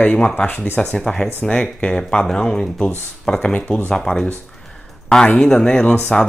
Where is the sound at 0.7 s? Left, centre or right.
Left.